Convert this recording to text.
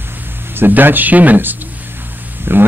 He's a Dutch humanist. And when